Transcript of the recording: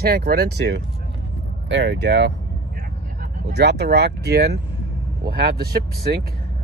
Tank run into. There we go. We'll drop the rock again. We'll have the ship sink.